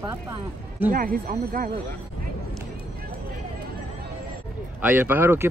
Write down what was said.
Papa. No. Yeah, he's on the guy, look. Ay, el pájaro, ¿qué?